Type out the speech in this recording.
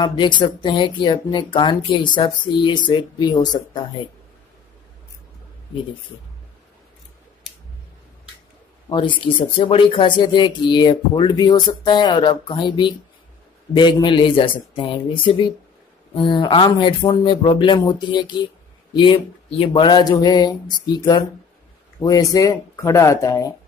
आप देख सकते हैं कि अपने कान के हिसाब से ये सेट भी हो सकता है, ये देखिए। और इसकी सबसे बड़ी खासियत है कि ये फोल्ड भी हो सकता है और आप कहीं भी बैग में ले जा सकते हैं। वैसे भी आम हेडफोन में प्रॉब्लम होती है कि ये बड़ा जो है स्पीकर वो ऐसे खड़ा आता है।